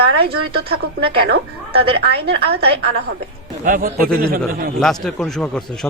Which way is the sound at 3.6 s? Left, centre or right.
Right.